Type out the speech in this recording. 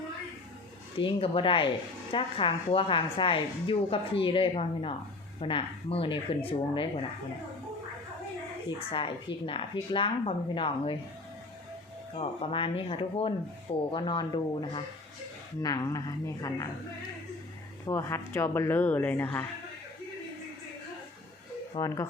ติงก็บ่ได้จักข้างขวาข้างซ้ายอยู่กับที่เลยพ่อพี่น้องพุ่นน่ะมือนี่ขึ้นสูงเลยพุ่นน่ะพุ่นน่ะ พลิกซ้ายพลิกหน้าพลิกหลังพ่อพี่น้องเลย ก็ประมาณนี้ค่ะทุกคนปู่ก็นอนดูนะคะ หนังนะคะนี่ค่ะหนัง โทรทัศน์จอเบ้อเร่อเลยนะคะ พรก็